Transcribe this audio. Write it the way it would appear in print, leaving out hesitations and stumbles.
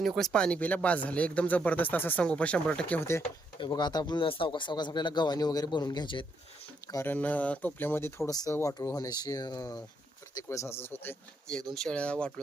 एक वेळेस पाणी पिलं, बास झालं. एकदम जबरदस्त असं संगोपन 100% होते. हे बघा, आता आपण सावकाश सावकाश आपल्याला गव्हाणी वगैरे बनवून घ्यायचे आहेत, कारण टोपल्यामध्ये थोडंसं वाटोळ होण्याची प्रत्येक वेळेस असंच होते. एक दोन शेळ्या वाटोळ.